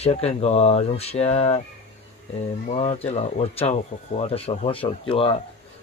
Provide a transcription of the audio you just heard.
Xe cái gò trong xe mua cái là ô trâu của的手活手脚。